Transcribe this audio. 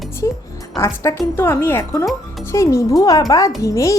আঁচটা কিন্তু আমি এখনও সেই নিভু বা ধিমেই।